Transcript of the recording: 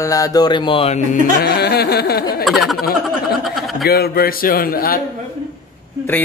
Na Doraemon. Yan, oh. Girl version at